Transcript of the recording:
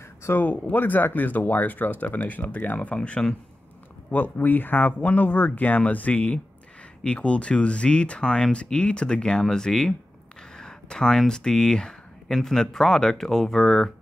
So what exactly is the Weierstrass definition of the gamma function? Well, we have 1 over gamma z equal to z times e to the gamma z times the infinite product over